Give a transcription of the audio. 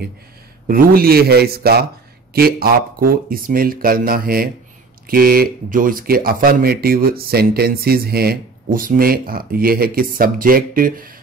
Rule ये है इसका कि आपको इसमें करना है कि जो इसके अफर्मेटिव सेंटेंसेस हैं उसमें यह है कि सब्जेक्ट।